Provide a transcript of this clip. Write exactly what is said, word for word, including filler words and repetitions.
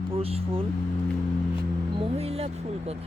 পুরুষ ফুল, মহিলা ফুল কোথায়?